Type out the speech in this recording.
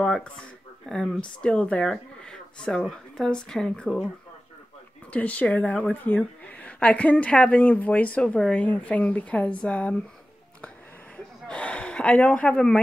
Walks still there. So that was kind of cool to share that with you. I couldn't have any voiceover or anything because I don't have a mic.